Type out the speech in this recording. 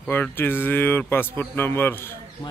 What is your passport number?